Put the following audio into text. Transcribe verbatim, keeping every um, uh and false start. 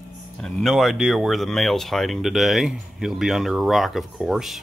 And no idea where the male's hiding today. He'll be under a rock, of course.